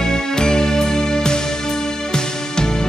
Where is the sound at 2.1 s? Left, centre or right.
Left.